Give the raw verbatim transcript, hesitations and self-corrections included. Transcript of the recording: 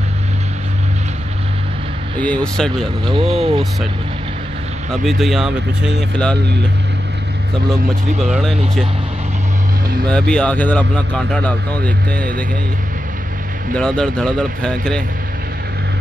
ये उस साइड पे जाता था, वो उस साइड पे। अभी तो यहाँ पे कुछ नहीं है फ़िलहाल, सब लोग मछली पकड़ रहे हैं नीचे। मैं भी आके ज़रा अपना कांटा डालता हूँ, देखते हैं। ये देखें, ये धड़ाधड़ धड़ाधड़ फेंक रहे हैं।